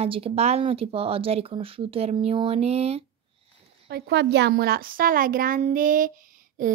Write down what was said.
Che ballano, tipo ho già riconosciuto Hermione. Poi qua abbiamo la sala grande.